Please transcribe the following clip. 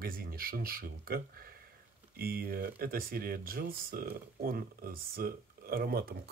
Магазине Шиншилка. И эта серия Jills, он с ароматом.